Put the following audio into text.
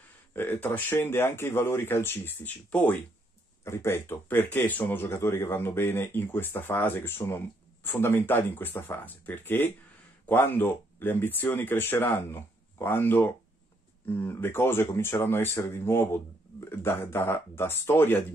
Trascende anche i valori calcistici. Poi, ripeto, perché sono giocatori che vanno bene in questa fase, che sono fondamentali in questa fase? Perché quando le ambizioni cresceranno, quando le cose cominceranno a essere di nuovo da storia di